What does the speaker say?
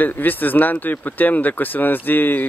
Vi ste znan tudi po tem, da ko se vam zdi